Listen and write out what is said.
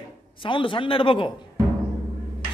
Sound ಸಣ್ಣ ಇರಬೇಕು.